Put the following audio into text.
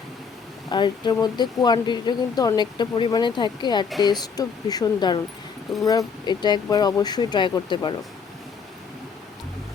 আর এটার মধ্যে কোয়ান্টিটিটা কিন্তু অনেকটা পরিমাণে থাকে আর টেস্টও ভীষণ দারুণ। তোমরা এটা একবার অবশ্যই ট্রাই করতে পারো।